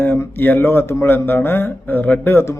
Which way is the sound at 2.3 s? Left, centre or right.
Left.